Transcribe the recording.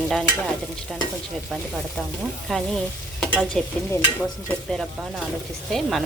వినడానికి, ఆచరించడానికి కొంచెం ఇబ్బంది పడతాము. కానీ వాళ్ళు చెప్పింది ఎందుకోసం చెప్పారబ్బా అని ఆలోచిస్తే మన.